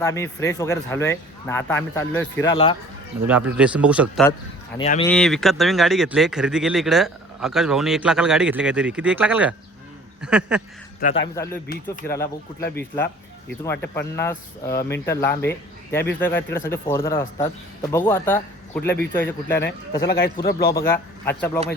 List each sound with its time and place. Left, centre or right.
0.0 s speech: centre
3.2 s a man's voice: centre
4.8 s speech: left
5.0 s a man's voice: centre
11.0 s a man's voice: left
11.4 s speech: centre
13.5 s speech: centre
20.0 s a man's voice: left
20.7 s speech: centre